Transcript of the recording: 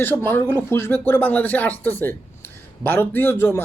এসব মানুষগুলো পুশব্যাক করে বাংলাদেশে আসতেছে, ভারতীয়।